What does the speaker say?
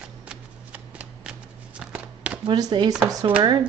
What is the Ace of Swords?